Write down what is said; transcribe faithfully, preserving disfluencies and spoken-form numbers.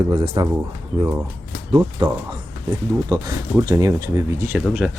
Tego zestawu było dłuto. Dłuto. Kurczę, nie wiem, czy wy widzicie dobrze.